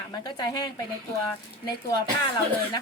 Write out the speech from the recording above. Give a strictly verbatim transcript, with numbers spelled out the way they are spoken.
มันก็จะแห้งไปในตัวในตัวผ้าเราเลยนะคะ